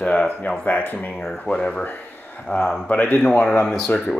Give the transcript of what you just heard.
you know, vacuuming or whatever. But I didn't want it on the circuit.